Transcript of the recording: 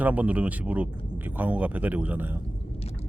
한번 누르면 집으로 이렇게 광어가 배달이 오잖아요.